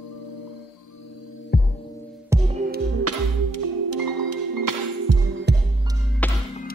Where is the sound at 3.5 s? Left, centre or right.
Right.